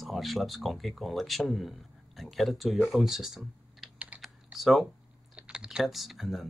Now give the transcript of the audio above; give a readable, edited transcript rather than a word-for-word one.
Archlabs Conky collection and get it to your own system. So get and then